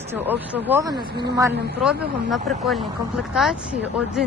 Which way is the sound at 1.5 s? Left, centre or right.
Right.